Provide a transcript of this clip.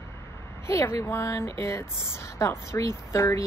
Hey everyone, it's about 3:30.